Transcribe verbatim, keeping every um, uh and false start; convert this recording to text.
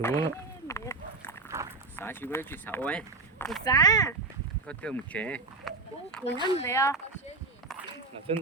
Sao chỉ với chị sao ấy? Sao? Có tiêu một chế. Cũng nhân đấy à. Là chân.